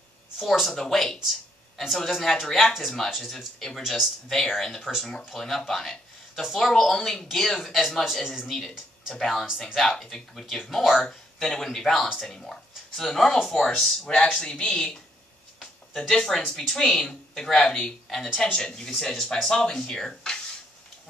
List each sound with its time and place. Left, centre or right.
0.4 s speech: centre
5.7 s a sound: centre
6.4 s speech: centre
8.0 s a man's voice: centre
9.1 s speech: centre
14.3 s speech: centre
15.6 s a sound: centre
16.3 s speech: centre